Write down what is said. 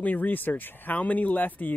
Me research how many lefties.